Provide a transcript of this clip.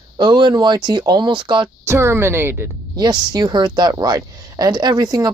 ONYT almost got terminated. Yes, you heard that right. And everything.